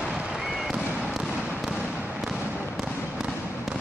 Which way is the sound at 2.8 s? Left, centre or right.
Centre.